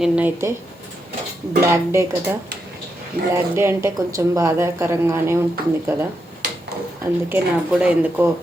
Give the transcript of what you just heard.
నిన్నైతే black day కదా, black day అంటే కొంచెం బాధాకరంగానే ఉంటుంది కదా, అందుకే నాకు కూడా ఎందుకో.